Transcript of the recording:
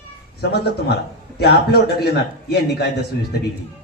समजलं तुम्हाला? ते आपल्यावर ढकले ना, यांनी कायदा सुव्यवस्था बिघडली.